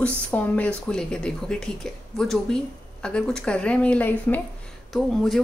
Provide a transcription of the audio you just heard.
उस फॉर्म में उसको लेके देखो कि ठीक है, वो जो भी अगर कुछ कर रहे हैं मेरी लाइफ में तो मुझे।